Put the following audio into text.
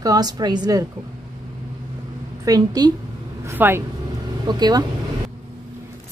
Cost ப்ரைஸில் இருக்கும் 25. ஓகேவா?